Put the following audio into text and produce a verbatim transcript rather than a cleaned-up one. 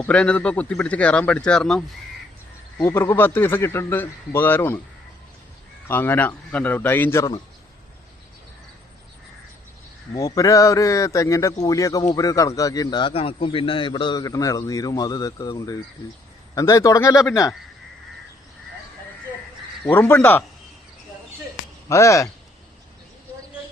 മൂപ്പര് എന്നത് ഇപ്പോൾ കുത്തി പിടിച്ച് കയറാൻ പഠിച്ച കാരണം മൂപ്പർക്ക് പത്ത് പൈസ കിട്ടുന്നുണ്ട്, ഉപകാരമാണ്. അങ്ങനെ കണ്ടല്ലോ, ഡേഞ്ചറാണ്. മൂപ്പര് ഒരു തെങ്ങിന്റെ കൂലിയൊക്കെ മൂപ്പര് കണക്കാക്കിയിട്ടുണ്ട്. ആ കണക്കും പിന്നെ ഇവിടെ കിട്ടുന്ന ഇളനീരും അത് ഇതൊക്കെ കൊണ്ട് വിറ്റ്. എന്തായി, തുടങ്ങല്ലേ? പിന്നെ ഉറുമ്പുണ്ടാ? ഏ.